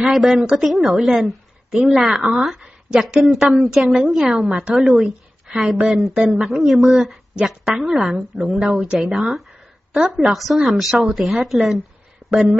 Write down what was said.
Hai bên có tiếng nổi lên, tiếng la ó, giặc kinh tâm chen lấn nhau mà thối lui. Hai bên tên bắn như mưa, giặc tán loạn, đụng đâu chạy đó. Tớp lọt xuống hầm sâu thì hết lên. Bên.